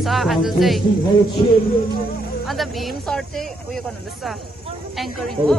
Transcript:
आज चाहिँ। अन्त भीम सर चाहिँ उयो गर्नुहुँदैछ, एङ्करिङ हो।